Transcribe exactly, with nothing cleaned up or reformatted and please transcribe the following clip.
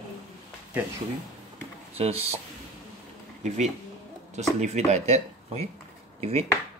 Okay, I show you. Just leave it, just leave it like that. Okay, leave it.